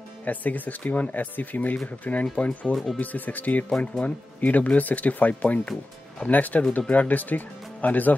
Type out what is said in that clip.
SC की 61, SC female की 59.4, OBC 68.1, EWS 65.2। अब नेक्स्ट है रुद्रप्रयाग डिस्ट्रिक्ट। अनरिजर्व।